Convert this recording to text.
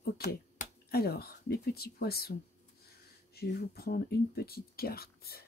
Ok, alors, mes petits poissons, je vais vous prendre une petite carte.